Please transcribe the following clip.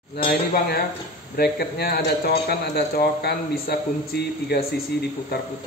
Nah ini Bang ya, bracketnya ada coakan, bisa kunci tiga sisi diputar-putar.